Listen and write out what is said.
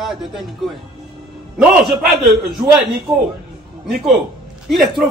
Docteur Nico, hein. Non, je parle de joueur Nico. Nico, il est trop.